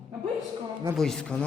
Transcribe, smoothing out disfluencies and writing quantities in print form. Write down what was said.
Na boisko. Na boisko, no.